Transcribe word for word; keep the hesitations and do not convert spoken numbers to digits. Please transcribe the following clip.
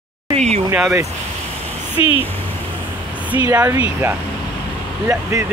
Leí una vez, si, si la vida la, de, de